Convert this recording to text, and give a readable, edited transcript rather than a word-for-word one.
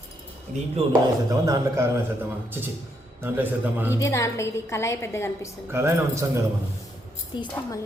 దీంట్లో నూనె వేసేద్దామా, దాంట్లో కారం వేసేద్దామా? చిచి దాంట్లో వేసేద్దామా? ఇదే దాంట్లో, ఇది కళాయి పెద్దగా అనిపిస్తుంది. కళాయిలో ఉంచాం కదా మనం. తీస్తాం మళ్ళీ.